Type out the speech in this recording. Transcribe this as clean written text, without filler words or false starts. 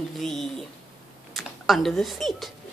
Under the seat.